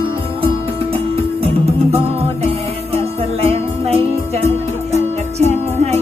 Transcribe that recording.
เห็นบ่แดงแสลงในใจ อยากแช่งให้